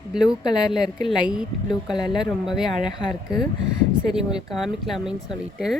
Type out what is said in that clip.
Blue கலரில் இருக்குது, light blue கலரில் ரொம்பவே அழகாக இருக்குது. சரி உங்களுக்கு காமிக்கலாமேன்னு சொல்லிட்டு.